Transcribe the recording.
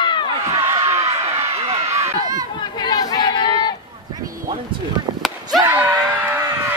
1 and 2.